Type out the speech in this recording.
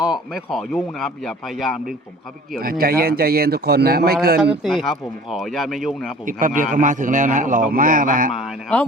ไม่ขอยุ่งนะครับ อย่าพยายามดึงผมเข้าไปเกี่ยว ใจเย็นใจเย็นทุกคนนะ ไม่เกิน นะครับ ผมขออนุญาตไม่ยุ่งนะครับผม อีกแป๊บเดียวก็มาถึงแล้วนะหล่อมากนะฮะ มายนะครับ